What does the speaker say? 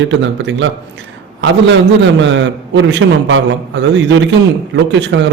இருந்தாங்க பார்த்தீங்களா? அதில் வந்து நம்ம ஒரு விஷயம் நம்ம பார்க்கலாம். அதாவது இது வரைக்கும் லோகேஷ் கனகராஜ்.